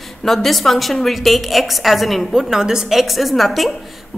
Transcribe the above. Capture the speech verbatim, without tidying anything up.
Now this function will take x as an input. Now this x is nothing